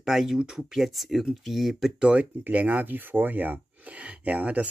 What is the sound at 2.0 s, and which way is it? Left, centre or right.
Speech, centre.